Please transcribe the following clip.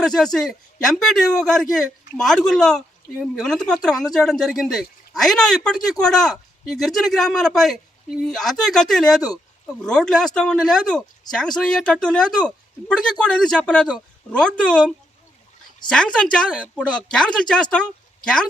చేసి ఎంపీడీఓ గారికి మాడుగుల్లో వినతి పత్రం అందజేయడం జరిగింది. అయినా ఇప్పటికీ కూడా ఈ గిరిజన గ్రామాలపై ఈ అతి గతి లేదు. రోడ్లు వేస్తామని లేదు, శాంక్షన్ అయ్యేటట్టు లేదు. ఇప్పటికీ కూడా ఇది చెప్పలేదు. రోడ్డు శాంక్షన్ ఇప్పుడు క్యాన్సిల్ చేస్తాం.